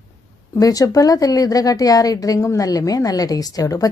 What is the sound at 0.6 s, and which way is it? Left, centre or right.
A woman's voice, left.